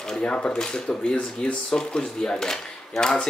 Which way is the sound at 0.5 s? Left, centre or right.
Centre.